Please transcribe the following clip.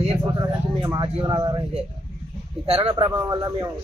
15 సంవత్సరాల నుంచి మేము మా జీవనాధారం ఇదే. ఈ కరోనా ప్రభావం వల్ల మేము